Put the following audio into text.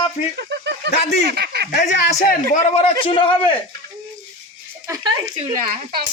দাদি, এই যে আসেন, বড় বড় চুনো হবে। চুনা।